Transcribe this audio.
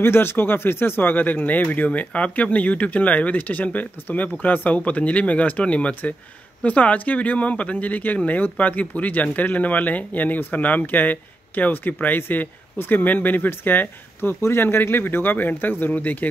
सभी दर्शकों का फिर से स्वागत है एक नए वीडियो में आपके अपने YouTube channel Ayurveda station पे। दोस्तों मैं पुखराज साहू पतंजलि मेगा स्टोर नीमच से। दोस्तों आज के वीडियो में हम पतंजलि के एक नए उत्पाद की पूरी जानकारी लेने वाले हैं, यानी उसका नाम क्या है, क्या उसकी प्राइस है, उसके मेन बेनिफिट्स क्या है। तो पूरी जानकारी के लिए वीडियो को आप एंड तक जरूर देखिएगा।